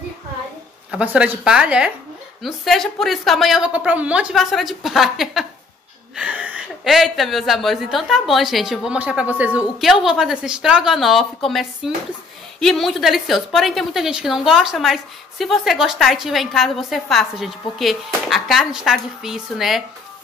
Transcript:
De palha. A vassoura de palha, é? Não seja por isso que amanhã eu vou comprar um monte de vassoura de palha. Eita, meus amores. Então tá bom, gente. Eu vou mostrar pra vocês o que eu vou fazer esse estrogonofe, como é simples e muito delicioso. Porém, tem muita gente que não gosta, mas se você gostar e tiver em casa, você faça, gente. Porque a carne está difícil, né?